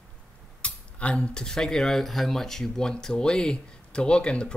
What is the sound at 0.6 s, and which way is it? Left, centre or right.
Speech, left.